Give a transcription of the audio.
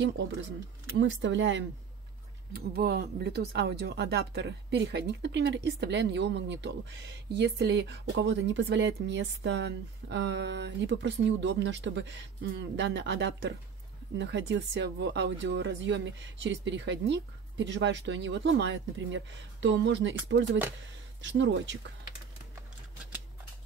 Таким образом, мы вставляем в Bluetooth аудиоадаптер переходник, например, и вставляем его в магнитолу. Если у кого-то не позволяет место, либо просто неудобно, чтобы данный адаптер находился в аудиоразъеме через переходник, переживают, что они его отломают, например, то можно использовать шнурочек.